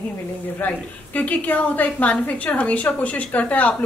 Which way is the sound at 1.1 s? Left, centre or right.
Centre.